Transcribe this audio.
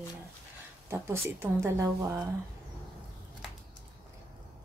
Tapos itong dalawa.